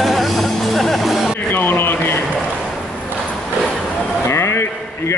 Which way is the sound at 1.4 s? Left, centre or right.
Left.